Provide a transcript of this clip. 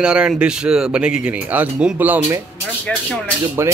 Narayan dish बनेगी कि नहीं आज मूंग पुलाव में जो बने।